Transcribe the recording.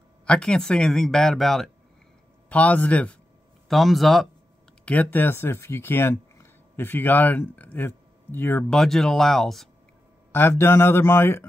I can't say anything bad about it. Positive. Thumbs up. Get this if you can. If you got it, if your budget allows. I've done other